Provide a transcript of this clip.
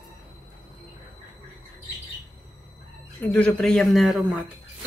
Дуже приємний аромат.